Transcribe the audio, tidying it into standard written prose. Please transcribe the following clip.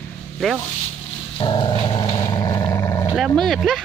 เร็ว แล้วมืดแล้ว